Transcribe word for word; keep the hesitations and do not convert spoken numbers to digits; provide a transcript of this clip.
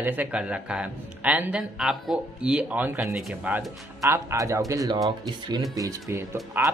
से कर रखा है। एंड then आपको ये ऑन करने के बाद आप आ जाओगे lock screen page पे। तो आप।